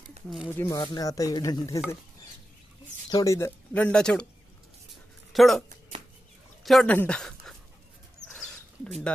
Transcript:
मुझे मारने आता है ये डंडे से। छोड़ इधर डंडा, छोड़ो छोड़ो छोड़ डंडा डंडा।